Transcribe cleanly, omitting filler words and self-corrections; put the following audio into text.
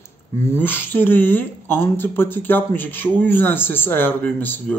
Müşteriyi antipatik yapmayacak şey. O yüzden ses ayar düğmesi diyorum.